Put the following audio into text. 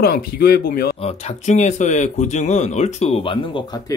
랑 비교해보면 작중에서의 고증은 얼추 맞는 것 같아요.